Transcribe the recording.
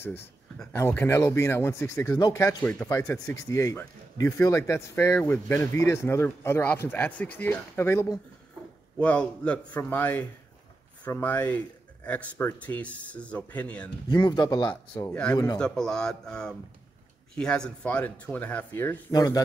And with Canelo being at 168, because no catch weight, the fight's at 68. Right. Do you feel like that's fair with Benavidez and other options at 68 available? Well, look, from my expertise's opinion. You moved up a lot, so you would know. I moved up a lot. He hasn't fought in 2.5 years. No,